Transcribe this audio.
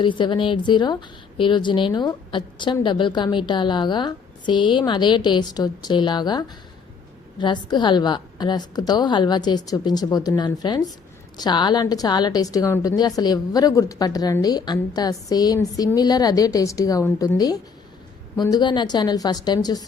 3780. ఈరోజు నేను అచ్చం డబుల్ కా మీఠా లాగా సేమ్ అదే టేస్ట్ వచ్చేలాగా రస్క్ హల్వా, రస్క్తో హల్వా చేసి చూపించబోతున్నాను ఫ్రెండ్స్. చాలా అంటే చాలా టేస్టీగా ఉంటుంది. అసలు ఎవ్వరూ గుర్తుపట్టరండి, అంత సేమ్ సిమిలర్ అదే టేస్టీగా ఉంటుంది. ముందుగా నా channel first time చూస్తున్న